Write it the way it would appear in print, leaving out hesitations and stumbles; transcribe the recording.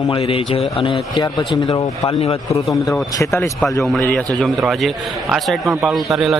મળી રહી છે. અને ત્યાર પછી મિત્રો, પાલની વાત કરું તો મિત્રો, 46 પાલ જોવા મળી રહ્યા છે. જો મિત્રો, આજે આ સાઈડ પણ પાલ ઉતારેલા.